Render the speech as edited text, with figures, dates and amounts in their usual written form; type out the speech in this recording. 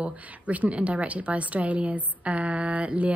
Written and directed by Australia's Leah.